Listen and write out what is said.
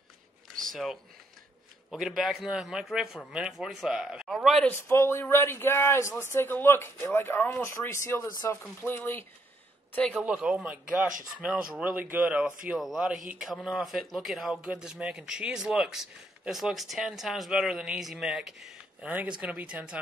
So we'll get it back in the microwave for a minute 45. All right, it's fully ready, guys. Let's take a look. It like almost resealed itself completely. Take a look. Oh my gosh, it smells really good. I feel a lot of heat coming off it. Look at how good this mac and cheese looks. This looks 10 times better than Easy Mac. And I think it's going to be 10 times